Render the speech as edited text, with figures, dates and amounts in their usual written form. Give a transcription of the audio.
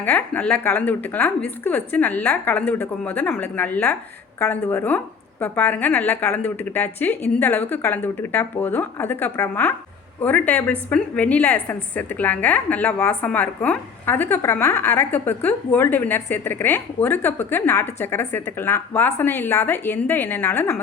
நல்லா கலந்து விட்டுக்கலாம். விஸ்கு வச்சு நல்லா கலந்து விட்டுக்கும் போது நம்மளுக்கு நல்லா கலந்து வரும். இப்போ பாருங்கள், நல்லா கலந்து விட்டுக்கிட்டாச்சு. இந்த அளவுக்கு கலந்து விட்டுக்கிட்டால் போதும். அதுக்கப்புறமா 1 table spoon vanilla essence சேர்த்துக்கலாங்க. நல்லா வாசமாக இருக்கும். அதுக்கப்புறமா அரை கப்புக்கு கோல்டு வின்னர் சேர்த்துருக்கிறேன். 1 கப்புக்கு நாட்டு சக்கரை சேர்த்துக்கலாம். வாசனை இல்லாத எந்த எண்ணெய்னாலும் நம்ம